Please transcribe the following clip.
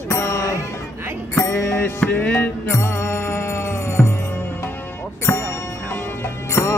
Krishna. Also, we have a camera.